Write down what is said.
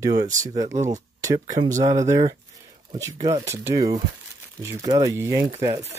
Do it. See that little tip comes out of there? What you've got to do is you've got to yank that.